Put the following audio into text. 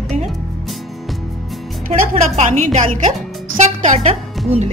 हैं। थोड़ा थोड़ा पानी डालकर सख्त आटा गूंद लेते।